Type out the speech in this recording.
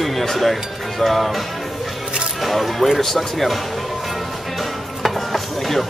Yesterday. Waiter sucks again. Thank you.